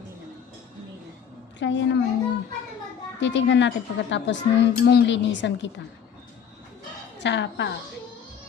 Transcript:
Kaya naman. Titignan natin pagkatapos mong linisan kita. Sa paa.